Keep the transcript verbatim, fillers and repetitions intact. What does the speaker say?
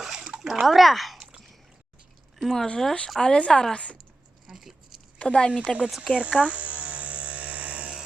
Dobra. Możesz, ale zaraz. Okej. To daj mi tego cukierka.